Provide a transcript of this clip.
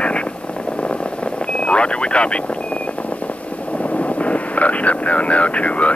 Roger, we copy. Step down now to